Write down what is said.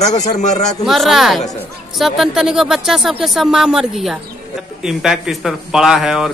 Sir मर रहा है तो मर रहा है सब, तनी तनी को बच्चा सबके सब माँ मर गया। इम्पैक्ट इस पर पड़ा है और।